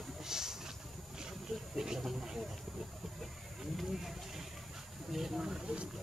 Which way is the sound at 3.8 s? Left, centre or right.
Centre.